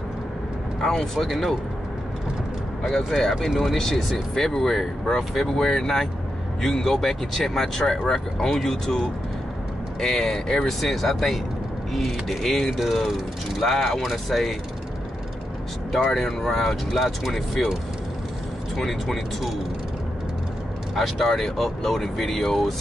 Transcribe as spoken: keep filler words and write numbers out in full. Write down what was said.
I don't fucking know. Like I said, I've been doing this shit since February, bro. February ninth. You can go back and check my track record on YouTube. And ever since, I think the end of July, I wanna say, starting around July twenty-fifth, twenty twenty-two, I started uploading videos.